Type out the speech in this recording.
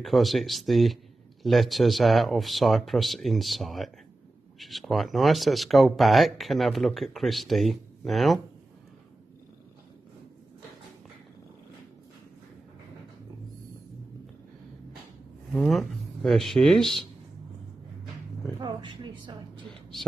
Because it's the letters out of Cyprus Insight, which is quite nice. Let's go back and have a look at Christy now. All right, there she is. Partially sighted.